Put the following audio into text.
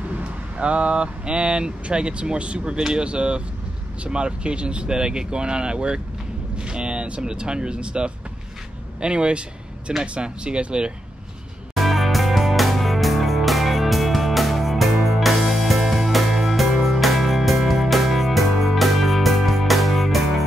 And try to get some more super videos of some modifications that I get going on at work and some of the Tundras and stuff. Anyways, till next time. See you guys later.